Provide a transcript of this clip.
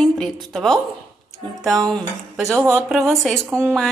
Em preto, tá bom? Então, depois eu volto pra vocês com